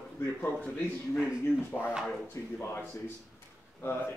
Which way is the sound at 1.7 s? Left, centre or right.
Centre.